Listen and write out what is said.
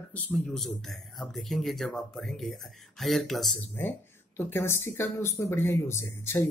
उसमें यूज होता है। आप देखेंगे जब आप पढ़ेंगे हायर क्लासेस में तो केमिस्ट्री का भी उसमें बढ़िया यूज है, अच्छा।